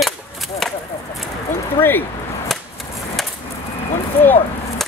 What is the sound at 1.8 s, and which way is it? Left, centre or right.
Speech, left.